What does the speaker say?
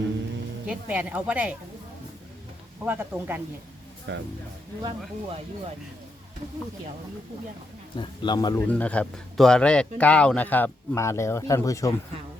78เอาบ่ได้ เพราะว่ากระตรงกันอีก ครับ อยู่ว่างบัวอยู่อันผู้เขียวอยู่ผู้เพียง นะเรามาลุ้นนะครับ ตัวแรก9นะครับ มาแล้วท่านผู้ชม ขาว